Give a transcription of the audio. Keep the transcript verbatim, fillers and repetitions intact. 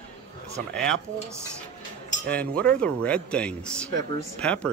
Some apples. And what are the red things? Peppers. Peppers.